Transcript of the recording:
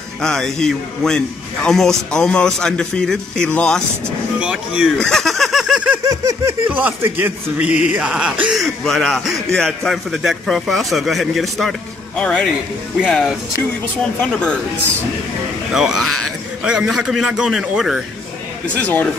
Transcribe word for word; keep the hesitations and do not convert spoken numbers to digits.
Uh, he went almost, almost undefeated. He lost. Fuck you. He lost against me. Uh, but uh, yeah, time for the deck profile, so go ahead and get it started. Alrighty, we have two Evilswarm Thunderbirds. Oh, I, I mean, how come you're not going in order? This is order.